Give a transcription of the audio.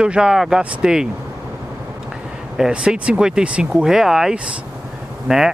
Eu já gastei R$ 155, né?